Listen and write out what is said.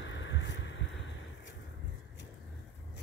(no speech)